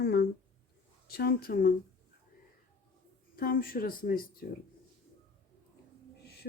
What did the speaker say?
Hemen çantamın tam şurasını istiyorum.